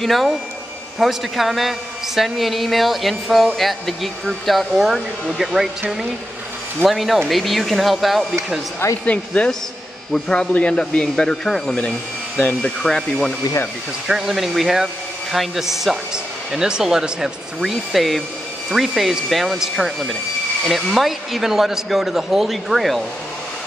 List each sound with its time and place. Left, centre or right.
0.0 s speech: centre
9.0 s speech: left
14.0 s speech: centre